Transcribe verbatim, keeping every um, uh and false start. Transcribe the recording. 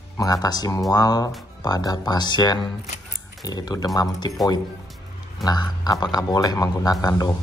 Mengatasi mual pada pasien yaitu demam tifoid. Nah, apakah boleh menggunakan, dok?